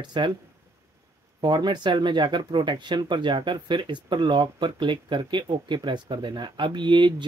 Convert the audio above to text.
Format cell में जाकर protection पर जाकर फिर इस पर लॉक पर क्लिक करके ओके प्रेस कर देना है। अब ये